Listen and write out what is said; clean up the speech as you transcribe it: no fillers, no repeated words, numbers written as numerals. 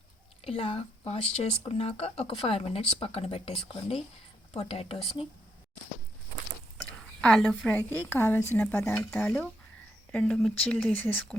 ఇలా వాష్ చేసుకున్నాక ఒక 5 మినిట్స్ పక్కన పెట్టేసుకోండి పొటాటోస్ని. ఆలూ ఫ్రైకి కావాల్సిన పదార్థాలు: 2 మిర్చీలు తీసేసుకున్నాను.